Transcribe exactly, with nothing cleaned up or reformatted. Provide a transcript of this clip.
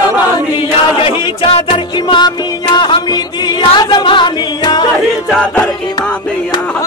यही चादर इमामिया हमीदिया ज़मानिया, यही चादर इमामिया।